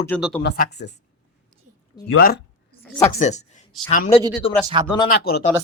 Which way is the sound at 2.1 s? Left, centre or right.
Left.